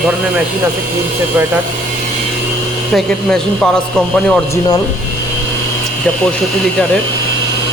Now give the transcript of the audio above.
ধরনের মেশিন আছে, cream separator, packet machine, Paras company original. এটা 65 লিটারের।